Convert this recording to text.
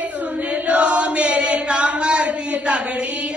सुन लो मेरे कमर की तगड़ी।